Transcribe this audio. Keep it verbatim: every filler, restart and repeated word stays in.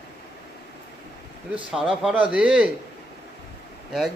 একটু সাড়া ফাড়া দে। এক।